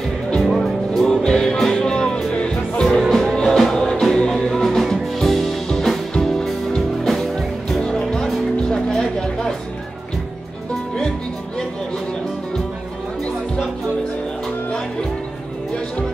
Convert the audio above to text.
Bu benim Yaşamak şakaya gelmez. Büyük bir ciddiyetle yaşayacağız. Bir sistem gibi mesela. Yani yaşamak.